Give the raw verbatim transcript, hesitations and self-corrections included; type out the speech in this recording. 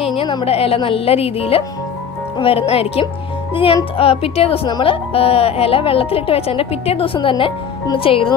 കഴിഞ്ഞാൽ നമ്മുടെ ഇല നല്ല രീതിയിൽ വരുന്നതായിരിക്കും. ഇത് ഞാൻ പിറ്റേ ദിവസം നമ്മൾ ഇല വെള്ളത്തിലിട്ട് വെച്ചതിന്റെ പിറ്റേ ദിവസം തന്നെ ഒന്ന് ചെയ്ത്.